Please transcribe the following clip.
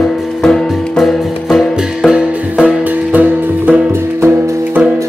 (no speech)